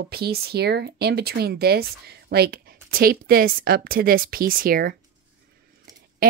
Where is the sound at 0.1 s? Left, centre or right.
Right.